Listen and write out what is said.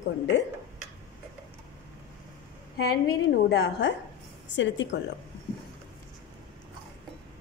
கொண்டு ஹேண்ட்வீலின் ஊடாக செலுத்திக் கொள்ளும்.